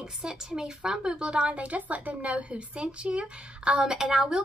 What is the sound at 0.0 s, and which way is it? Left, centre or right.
A woman's voice, centre.